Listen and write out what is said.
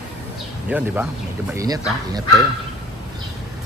Yun, di ba? Medyo mainit ha. Ingat kayo.